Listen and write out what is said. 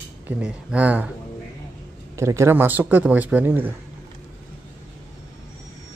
Gini. Nah, kira-kira masuk ke tuh pakai spion ini tuh.